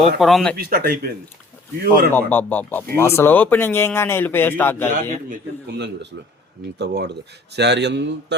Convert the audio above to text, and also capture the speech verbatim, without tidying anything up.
Super ఉంది. చూపిస్తే అటు అయిపోయింది ప్యూర్. అబ్బబ్బబ్బబ్బ. అసలు ఓపెనింగ్ ఏంగానే వెళ్ళిపోయే స్టాక్ ఇది. కుందని చూడు, అసలు ఇంత బాగుంటుంది శారీ ఎంత.